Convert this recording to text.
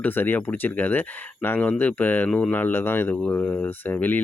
சரியாக பிடிச்சிருக்காது. நாங்கள் வந்து இப்போ 100 நாளில் தான் இது வெளியில்.